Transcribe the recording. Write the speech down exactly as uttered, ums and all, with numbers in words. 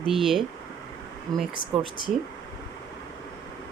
দিয়ে মিক্স করছি।